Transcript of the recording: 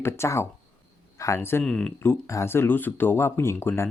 พเจ้า หานเซินรู้สึกตัวว่าผู้หญิงคนนั้น